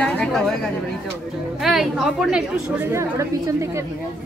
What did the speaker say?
এই অপর্ণা একটু সরে যা, ওরা পিছন থেকে।